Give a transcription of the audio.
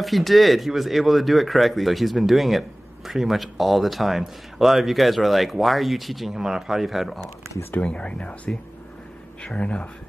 He did. He was able to do it correctly. So he's been doing it pretty much all the time. A lot of you guys were like, why are you teaching him on a potty pad? Oh, he's doing it right now, see? Sure enough.